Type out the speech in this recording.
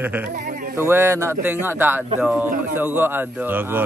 Tue nok tengok tak ado, sorok ado. Sorok.